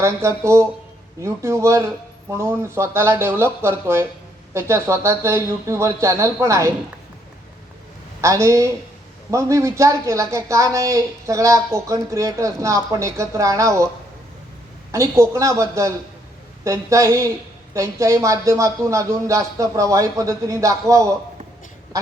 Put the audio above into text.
कारण का तो यूट्यूबर म्हणून स्वतःला डेव्हलप करतोय, त्याच्या स्वतःचं यूट्यूबर चॅनल पण आहे. आणि मग मी विचार केला की का नाही सगळ्या कोकण क्रिएटर्सना आपण एकत्र आणावं आणि कोकणाबद्दल त्यांच्याही माध्यमातून अजून जास्त प्रभावी पद्धतीने दाखवावं.